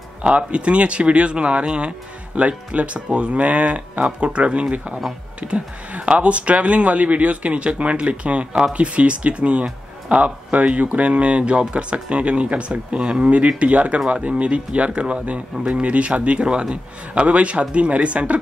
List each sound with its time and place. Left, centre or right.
0.4 s speech: right